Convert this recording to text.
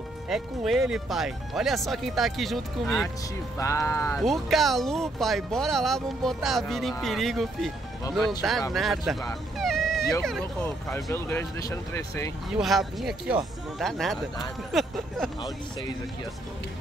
É com ele, pai. Olha só quem tá aqui junto comigo. Ativado. O Calu, pai. Bora lá, vamos botar a vida em perigo, fi. Não Vamos ativar, dá nada. Ativar. E eu com o cabelo grande deixando crescer, hein? E o rabinho aqui, ó. Não dá nada. Nada. Audi 6 aqui, ó.